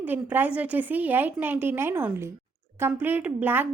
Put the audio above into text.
దీని ప్రైస్ వచ్చేసి 899 only. Complete black.